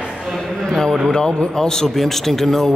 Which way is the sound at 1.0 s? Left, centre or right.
Centre.